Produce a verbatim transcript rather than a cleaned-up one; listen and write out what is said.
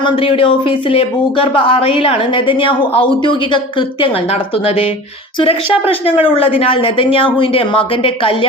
പ്രധാനമന്ത്രിയുടെ ഓഫീസിലെ ഭൂഗർഭ അറയിലാണ് നെതന്യാഹു ഔദ്യോഗിക കൃത്യങ്ങൾ നടത്തുന്നത്. സുരക്ഷാ പ്രശ്നങ്ങൾ ഉള്ളതിനാൽ നെതന്യാഹുവിന്റെ മകന്റെ കല്യാണം.